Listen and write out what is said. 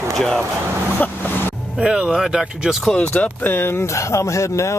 Job. Well, the eye doctor just closed up, and I'm heading out.